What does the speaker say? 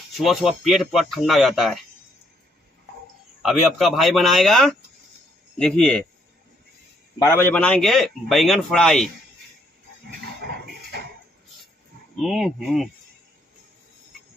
सुबह सुबह पेट पूरा ठंडा हो जाता है। अभी आपका भाई बनाएगा, देखिए 12 बजे बनाएंगे बैंगन फ्राई।